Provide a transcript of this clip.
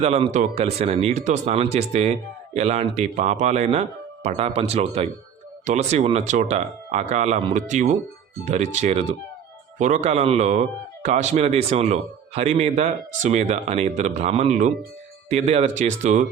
దళంతో కలిసిన నీటితో స్నానం చేస్తే ఎలాంటి పాపాలైనా పటాపంచలవుతాయి. తులసి ఉన్న చోట అకాల మృత్యువు దరిచేరదు. పూర్వకాలంలో కాశ్మీర దేశంలో హరిమేధ, సుమేధ అనే ఇద్దరు బ్రాహ్మణులు తీర్థయాత్ర చేస్తూ